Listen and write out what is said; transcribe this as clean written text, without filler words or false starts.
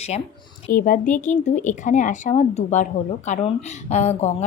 শ্যাম। এবার দিয়ে কিন্তু এখানে আসা আমার দুবার হলো, কারণ গঙ্গা।